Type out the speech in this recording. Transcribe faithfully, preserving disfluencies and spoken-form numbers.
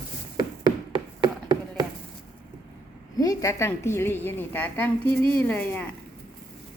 ก็ไอ้คนแรก เฮ้ยตาตั้งที่ลี่อยู่นี่ตาตั้งที่ลี่เลยอ่ะ